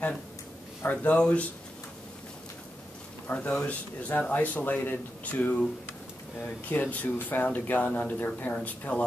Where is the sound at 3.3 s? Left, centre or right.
Centre.